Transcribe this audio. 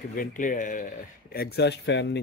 Exhaust fan.